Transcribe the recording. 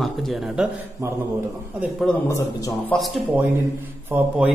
Mark ചെയ്യാനായിട്ട് മറന്നു പോകരുത്. അത് എപ്പോഴും നമ്മൾ ശ്രദ്ധിച്ചോണം. First point.